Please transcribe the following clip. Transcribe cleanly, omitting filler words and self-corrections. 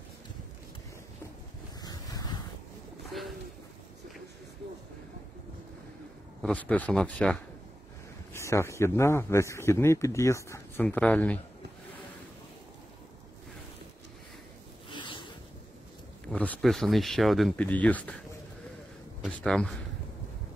Розписана вся вхідна, весь вхідний під'їзд центральний. Розписаний ще один під'їзд ось там.